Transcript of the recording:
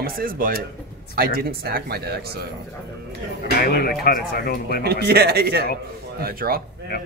Promises, but I didn't stack my deck, so. I mean, I literally cut it, so I don't blame on myself. Yeah. So. Draw. Yep.